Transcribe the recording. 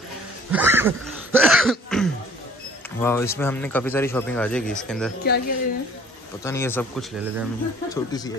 वाह, इसमें हमने काफ़ी सारी शॉपिंग आ जाएगी इसके अंदर। क्या क्या लेना है? पता नहीं है, सब कुछ ले लेते हैं हम, छोटी सी है।